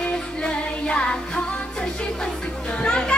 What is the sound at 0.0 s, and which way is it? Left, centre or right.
Music, left.